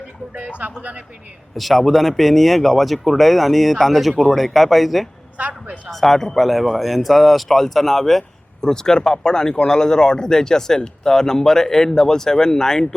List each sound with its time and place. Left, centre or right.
0.8 s a man's voice: right
1.5 s speech: centre
5.4 s a man's voice: right
5.9 s speech: centre